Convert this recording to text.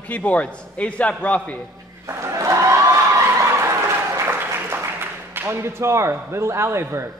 Keyboards, ASAP Rafi. On guitar, Little Alevert.